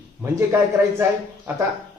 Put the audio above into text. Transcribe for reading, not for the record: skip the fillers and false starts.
म्हणजे काय करायचं आहे आता?